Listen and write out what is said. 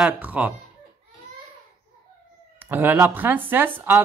Être. La princesse.